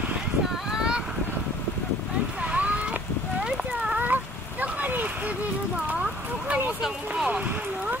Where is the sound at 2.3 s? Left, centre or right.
Centre.